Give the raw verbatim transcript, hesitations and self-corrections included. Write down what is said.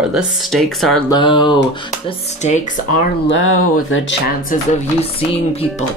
The stakes are low. The stakes are low. The chances of you seeing people.